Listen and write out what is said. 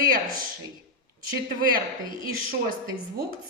Перший, четвертий і шостий звук.